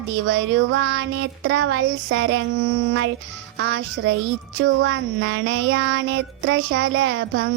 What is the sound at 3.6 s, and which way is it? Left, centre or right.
Child singing, right.